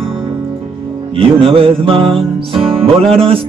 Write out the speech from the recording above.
Y una vez más volarás.